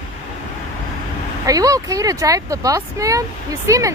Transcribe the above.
Are you okay to drive the bus, ma'am? You seem in